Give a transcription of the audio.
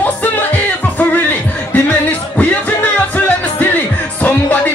Some evil for really. The men is waving the rifle like me silly. Somebody.